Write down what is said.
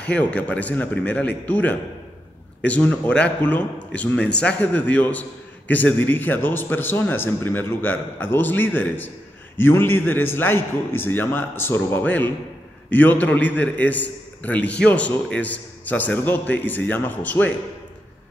Ageo, que aparece en la primera lectura. Es un oráculo, es un mensaje de Dios que se dirige a dos personas en primer lugar, a dos líderes. Y un líder es laico y se llama Zorobabel, y otro líder es religioso, es sacerdote y se llama Josué.